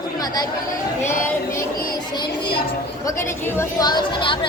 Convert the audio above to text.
દાબેલી, ભેળ, Maggi, sandwich વગેરે જેવી વસ્તુ આવે છે અને આપણે.